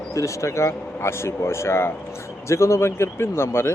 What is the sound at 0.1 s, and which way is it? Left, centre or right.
Speech, left.